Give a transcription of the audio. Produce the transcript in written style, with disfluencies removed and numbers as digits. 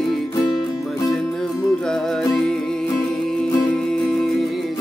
Majan Murari.